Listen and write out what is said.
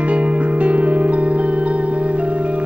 (no speech)